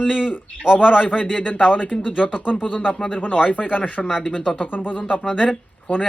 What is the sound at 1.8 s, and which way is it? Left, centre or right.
Speech, left.